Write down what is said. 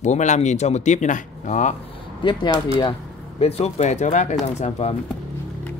45.000 cho một tiếp như này. Đó. Tiếp theo thì bên shop về cho bác cái dòng sản phẩm.